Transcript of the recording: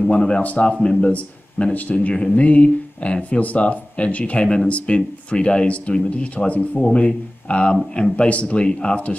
One of our staff members managed to injure her knee and field staff, and she came in and spent 3 days doing the digitising for me. And basically after